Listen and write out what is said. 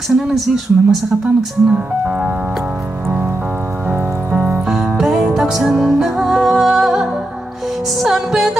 Ξανά να ζήσουμε, μας αγαπάμε ξανά. Πέταω ξανά, σαν πέτα.